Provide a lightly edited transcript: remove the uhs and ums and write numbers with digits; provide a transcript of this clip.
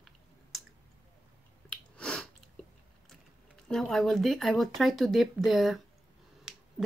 Now I will try to dip the